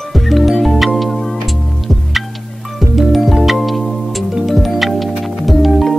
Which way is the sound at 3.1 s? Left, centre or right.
Centre.